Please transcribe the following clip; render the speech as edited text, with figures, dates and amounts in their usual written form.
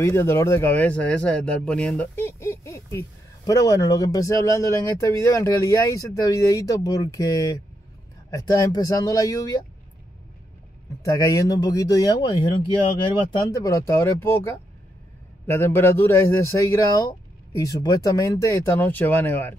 Evite el dolor de cabeza esa de estar poniendo. Pero bueno, lo que empecé hablándole en este video, en realidad hice este videito porque está empezando la lluvia. Está cayendo un poquito de agua. Dijeron que iba a caer bastante, pero hasta ahora es poca. La temperatura es de 6 grados y supuestamente esta noche va a nevar.